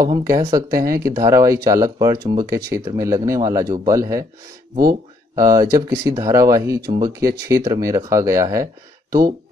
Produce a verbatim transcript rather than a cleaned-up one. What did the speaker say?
अब हम कह सकते हैं कि धारावाही चालक पर चुंबकीय क्षेत्र में लगने वाला जो बल है वो जब किसी धारावाही चुंबकीय क्षेत्र में रखा गया है तो।